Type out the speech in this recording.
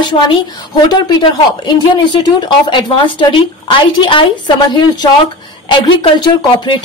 Akashvani, hotel Peter Hop, Indian Institute of Advance Study, ITI, Summerhill Chowk, agriculture cooperative.